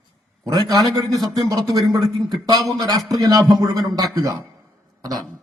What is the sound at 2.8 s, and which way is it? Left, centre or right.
A man's voice, right.